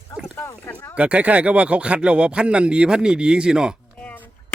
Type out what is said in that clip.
เอาก็ต้องคันเฮา ก็คล้ายๆกับว่าเขาคัดแล้วว่าพันธุ์นั้นดีพันธุ์นี้ดีจังซี่เนาะ แม่น